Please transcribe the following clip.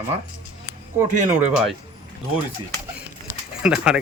আমার কঠিন ওরে ভাই, ধরেছি। অনেক।